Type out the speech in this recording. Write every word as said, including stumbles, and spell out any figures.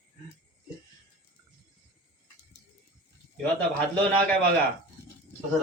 ह्यो आता भाजलो ना काय बघा. कसं.